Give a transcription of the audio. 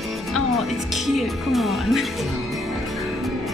Oh, it's cute. Come on.